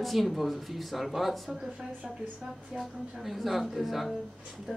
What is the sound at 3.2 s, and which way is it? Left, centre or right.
Speech, centre.